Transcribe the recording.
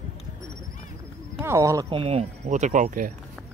Uma orla como outra qualquer.